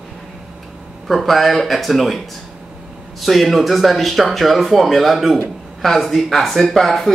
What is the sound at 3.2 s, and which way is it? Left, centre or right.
Speech, centre.